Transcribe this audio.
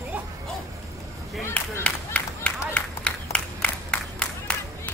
Change service.